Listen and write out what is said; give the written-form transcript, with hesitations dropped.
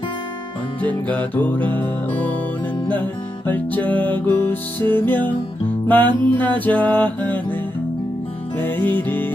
언젠가 돌아오는 날 활짝 웃으며 만나자 하네. 내일이.